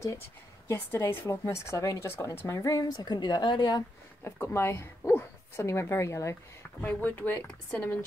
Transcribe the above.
Edit yesterday's Vlogmas because I've only just gotten into my room, so I couldn't do that earlier. I've got my, ooh, suddenly went very yellow. Got my Woodwick cinnamon